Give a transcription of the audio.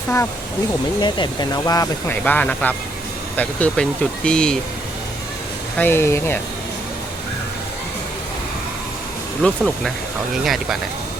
ทราบนี่ผมไม่แน่ใจเหมือนกันนะว่าไปทางไหนบ้างนะครับ แต่ก็คือเป็นจุดที่ ให้เนี่ย ร่วมสนุกนะเอาง่ายๆดีกว่านะ